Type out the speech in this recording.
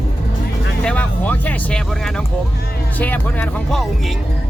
แต่ว่าขอแค่แชร์ผลงานของผม แชร์ผลงานของพ่ออุ๋งอิง